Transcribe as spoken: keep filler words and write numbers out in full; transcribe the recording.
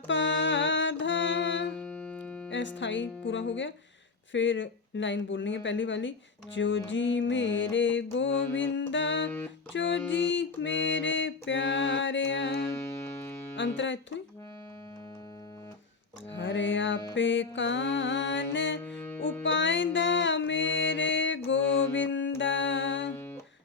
पा धा। अस्थाई पूरा हो गया। फिर लाइन बोलनी है पहली वाली, चोजी मेरे गोविंदा चोजी मेरे प्यारिया। अंतरा इत्थों ही। हर आपे कान उपाइंदा मेरे गोविंदा।